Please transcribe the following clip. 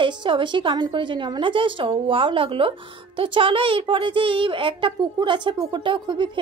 এসছে অবশ্যই কমেন্ট করে জানিও। আমার না জাস্ট ওয়াও লাগলো। তো চলো এরপরে যে এই একটা পুকুর আছে, পুকুরটাও খুবই।